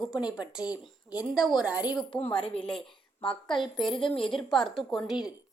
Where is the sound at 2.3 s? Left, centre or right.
Centre.